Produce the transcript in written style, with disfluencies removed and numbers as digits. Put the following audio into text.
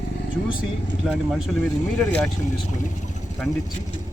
చూసి ఇట్లాంటి మనుషుల మీద ఇమీడియట్గా యాక్షన్ తీసుకొని ఖండించి.